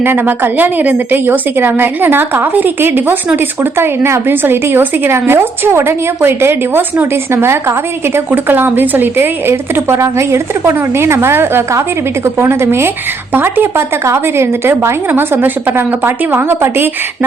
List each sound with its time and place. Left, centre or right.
0.0 s a woman's voice: right